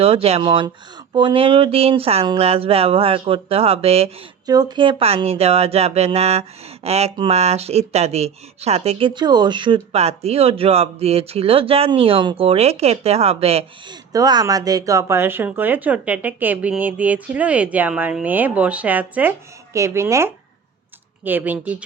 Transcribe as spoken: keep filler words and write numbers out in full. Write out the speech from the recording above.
যেমন পনেরো দিন সানগ্লাস ব্যবহার করতে হবে, চোখে পানি দেওয়া যাবে না এক মাস ইত্যাদি। সাথে কিছু ওষুধপাতি ও ড্রপ দিয়েছিল যা নিয়ম করে খেতে হবে। তো আমাদেরকে অপারেশন করে ছোট্ট একটা কেবিনে দিয়েছিল। এই যে আমার মেয়ে বসে আছে কেবিনে, কেবিনটি।